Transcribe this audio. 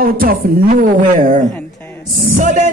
Out of nowhere. Sudden.